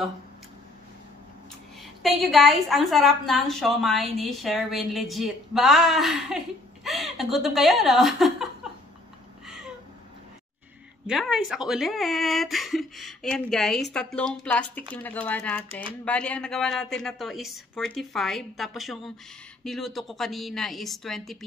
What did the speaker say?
Thank you guys. Ang sarap ng siomai ni Sherwin Legit. Bye! Nagutom kayo, no? Guys, ako ulit! Ayan guys, tatlong plastic yung nagawa natin. Bali, ang nagawa natin na to is 45. Tapos yung niluto ko kanina is 20.